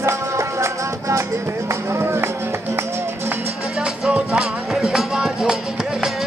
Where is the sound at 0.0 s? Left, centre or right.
Right.